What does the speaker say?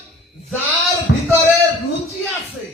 যার ভিতরে রুচি আছে।